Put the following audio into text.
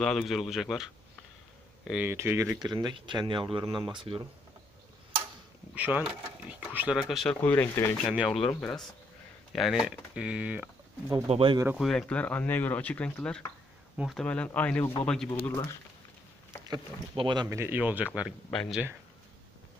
Daha da güzel olacaklar. Tüye girdiklerinde kendi yavrularımdan bahsediyorum. Şu an kuşlar arkadaşlar koyu renkte benim kendi yavrularım biraz. Yani babaya göre koyu renkliler, anneye göre açık renkliler. Muhtemelen aynı baba gibi olurlar. Hatta babadan bile iyi olacaklar bence.